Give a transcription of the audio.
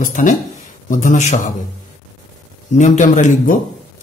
স্থানে মূর্ধন্য স হবে। নিয়মটি আমরা লিখব।